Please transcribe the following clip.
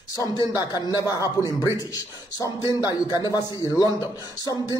Something that can never happen in British. Something that you can never see in London. Something.